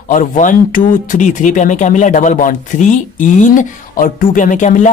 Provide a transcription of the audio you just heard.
और 1 2 3, 3 पे हमें क्या मिला? डबल बॉन्ड, 3 इन, और 2 पे हमें क्या मिला?